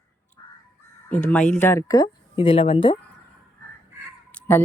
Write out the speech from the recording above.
இது மைல்டாக இருக்குது. இதில் வந்து.